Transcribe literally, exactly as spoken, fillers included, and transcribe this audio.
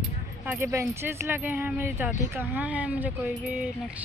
आगे बेंचेस लगे हैं। मेरी दादी कहाँ है, मुझे कोई भी नक्शा।